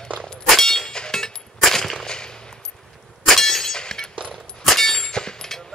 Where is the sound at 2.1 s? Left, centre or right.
Left.